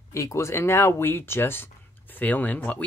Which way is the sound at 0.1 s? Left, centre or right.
Left.